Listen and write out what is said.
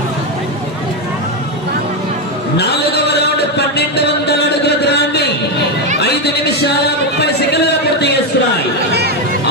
నాలుగవ రౌండ్ 1200 అడుగుల దూరాన్ని 5 నిమిషాల 30 సెకండ్ల పూర్తి చేస్తున్నాయి.